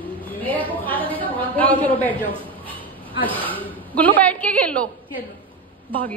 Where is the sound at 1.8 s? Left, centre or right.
Centre.